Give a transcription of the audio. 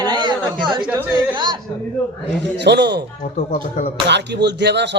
শোনো, অত কথা খেলা। কার কি বলতে হবে?